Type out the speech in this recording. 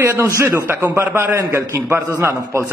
Jedną z Żydów, taką Barbarę Engelking, bardzo znaną w Polsce.